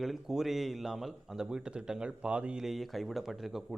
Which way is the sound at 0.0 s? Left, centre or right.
Centre.